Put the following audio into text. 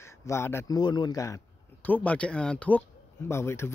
và đặt mua luôn cả thuốc bảo vệ thực.